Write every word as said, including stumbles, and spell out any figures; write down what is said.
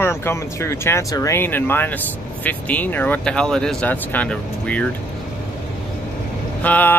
Coming through, chance of rain and minus fifteen or what the hell it is. That's kind of weird. Uh,